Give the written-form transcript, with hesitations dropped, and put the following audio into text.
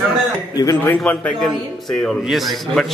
You can drink one peg and say all. Yes, but.